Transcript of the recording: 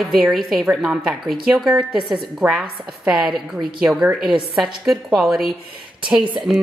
My very favorite nonfat Greek yogurt. This is grass-fed Greek yogurt. It is such good quality. Tastes